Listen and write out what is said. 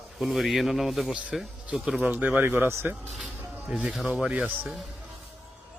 ফুলবাড়ি ইউনিয়নের মধ্যে পড়ছে। চতুর্পাশ দিয়ে বাড়ি ঘর আছে, এই যেখানেও বাড়ি আছে।